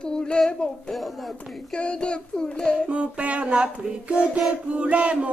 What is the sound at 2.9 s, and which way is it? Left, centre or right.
Child singing, right.